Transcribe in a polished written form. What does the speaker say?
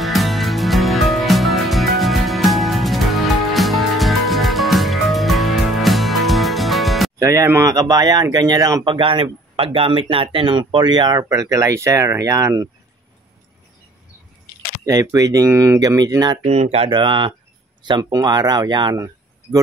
So yan mga kabayan, ganyan lang ang paggamit natin ng foliar fertilizer. Yan. Ay pwedeng gamitin natin kada 10 araw. Yan.